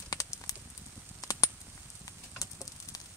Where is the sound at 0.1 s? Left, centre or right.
Left.